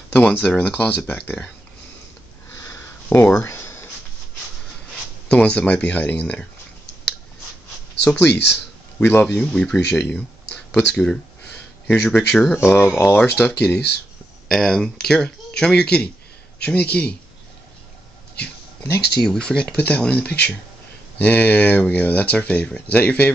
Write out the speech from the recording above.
The ones that are in the closet back there. Or the ones that might be hiding in there. So please, we love you, we appreciate you. But Scooter, here's your picture of all our stuffed kitties. And Kira, show me your kitty. Show me the kitty. Next to you, we forgot to put that one in the picture. There we go. That's our favorite. Is that your favorite?